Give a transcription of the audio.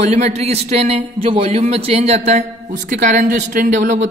Volumetric strain है, जो volume में चेंज आता है उसके कारण जो स्ट्रेन डेवलप।